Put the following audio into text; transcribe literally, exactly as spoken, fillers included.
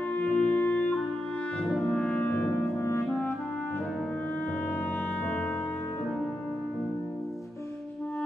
(no speech)